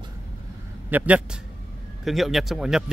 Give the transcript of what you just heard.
Nhập Nhật, thương hiệu Nhật xong rồi nhập.